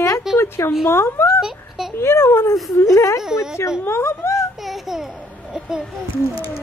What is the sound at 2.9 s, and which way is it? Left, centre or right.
Speech, left.